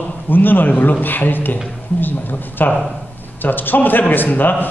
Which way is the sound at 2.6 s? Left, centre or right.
Left.